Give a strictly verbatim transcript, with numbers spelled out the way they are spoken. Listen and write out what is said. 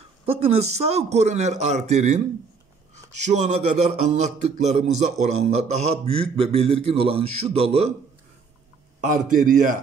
Bakınız, sağ koroner arterin şu ana kadar anlattıklarımıza oranla daha büyük ve belirgin olan şu dalı arteriye.